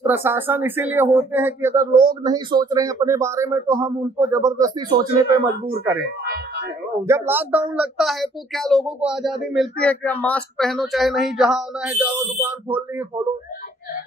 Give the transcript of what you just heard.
प्रशासन इसीलिए होते हैं कि अगर लोग नहीं सोच रहे हैं अपने बारे में तो हम उनको जबरदस्ती सोचने पे मजबूर करें। जब लॉकडाउन लगता है तो क्या लोगों को आजादी मिलती है कि हम मास्क पहनो चाहे नहीं, जहां आना है जाओ, दुकान खोलनी है खोलो?